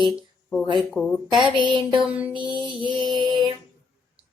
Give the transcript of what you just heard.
புகழ் கூட்ட வேண்டும் நீயே.